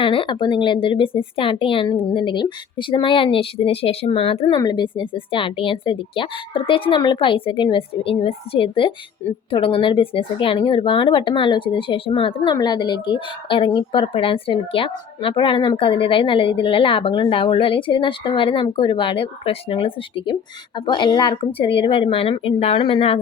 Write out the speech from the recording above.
അപ്പോൾ നിങ്ങൾ എന്തൊരു ബിസിനസ് സ്റ്റാർട്ട് ചെയ്യാണെന്നുണ്ടെങ്കിലും വിശദമായി അന്വേഷിച്ചതിന് ശേഷം മാത്രം നമ്മൾ ബിസിനസ് സ്റ്റാർട്ട് ചെയ്യാൻ ശ്രദ്ധിക്കുക. പ്രത്യേകിച്ച് നമ്മൾ പൈസയൊക്കെ ഇൻവെസ്റ്റ് ചെയ്ത് തുടങ്ങുന്ന ഒരു ബിസിനസ്സൊക്കെ ആണെങ്കിൽ ഒരുപാട് വട്ടം ആലോചിച്ചതിന് ശേഷം മാത്രം നമ്മൾ അതിലേക്ക് ഇറങ്ങി പുറപ്പെടാൻ ശ്രമിക്കുക. അപ്പോഴാണ് നമുക്ക് അതിന്റേതായ നല്ല രീതിയിലുള്ള ലാഭങ്ങൾ ഉണ്ടാവുള്ളൂ. അല്ലെങ്കിൽ ചെറിയ നഷ്ടം വരെ നമുക്ക് ഒരുപാട് പ്രശ്നങ്ങൾ സൃഷ്ടിക്കും. അപ്പോൾ എല്ലാവർക്കും ചെറിയൊരു വരുമാനം ഉണ്ടാവണമെന്ന്.